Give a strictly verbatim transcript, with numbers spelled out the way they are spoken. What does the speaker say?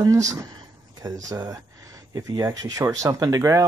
Because uh, if you actually short something to ground,